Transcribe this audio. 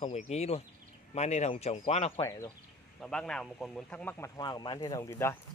Không phải nghĩ luôn. Mãn Thiên Hồng trồng quá là khỏe rồi. Mà bác nào mà còn muốn thắc mắc mặt hoa của Mãn Thiên Hồng thì đây.